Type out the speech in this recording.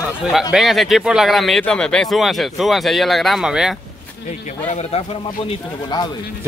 Vénganse aquí por la gramita, hombre. Ven, súbanse, súbanse ahí a la grama, vean. Ey, que fuera verdad, fuera más bonito ese volado.